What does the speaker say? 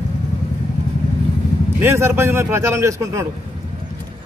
నేను సర్పంచ్ ప్రచారం చేసుకుంటున్నాడు.